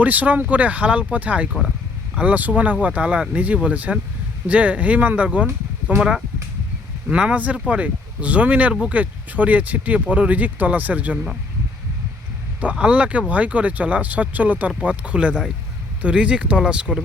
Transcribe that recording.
পরিশ্রম করে হালাল পথে আয় করা। আল্লাহ সুবহানাহু ওয়া তাআলা নিজেই বলেছেন যে হে ইমানদারগণ, তোমরা নামাজের পরে জমিনের বুকে ছড়িয়ে ছিটিয়ে পড়ো রিজিক তলাশের জন্য। তো আল্লাহকে ভয় করে চলা সচ্ছলতার পথ খুলে দেয়। তো রিজিক তলাশ করবে।